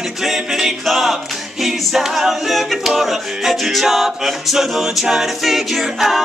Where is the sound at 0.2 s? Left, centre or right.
Centre.